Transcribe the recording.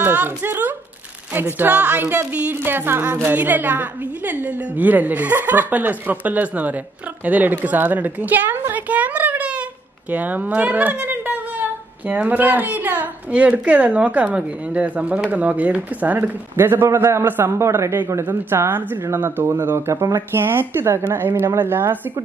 ചാർജറും extra അതിന്റെ വീലിന്റെ വീലല്ല, വീലല്ലല്ലോ, വീലല്ലടി, propellers എന്ന് പറയാം. ഏതായാലും എടുക്ക്, സാധനം എടുക്ക്. ക്യാമറ എവിടെ? ക്യാമറ ക്യാമറ ഈ എടുക്കുക, ഏതായാലും നോക്കാം നമുക്ക് ഇതിന്റെ സംഭവങ്ങളൊക്കെ നോക്കാം. ഏതൊക്കെ സാധനം എടുക്ക് ഗൈസ്. അപ്പോൾ നമ്മളെ സംഭവം അവിടെ റെഡി ആയിക്കൊണ്ട് ഇതൊന്ന് ചാർജിൽ ഇടണമെന്നാ തോന്നുന്നത്. നോക്കാം. അപ്പൊ നമ്മളെ ക്യാറ്റ് ഇതാക്കണ, I mean നമ്മളെ ലാസിക്കുട്ടി.